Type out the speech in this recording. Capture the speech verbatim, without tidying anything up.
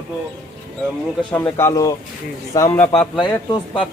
মুখের সামনে কালো, চামড়া পাতলা, এত পাতলা।